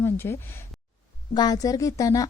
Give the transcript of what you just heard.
म्हणजे गाजर घेताना.